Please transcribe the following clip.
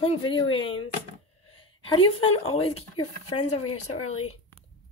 Playing video games. How do you always get your friends over here so early?